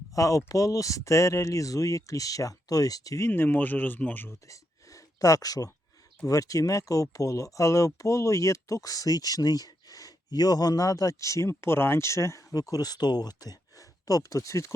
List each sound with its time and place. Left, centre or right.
0.2 s speech: left
3.2 s speech: left
4.4 s a sound: left
6.2 s speech: left